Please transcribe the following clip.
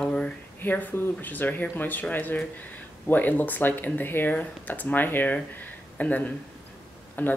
Our hair food, which is our hair moisturizer, what it looks like in the hair, that's my hair, and then another.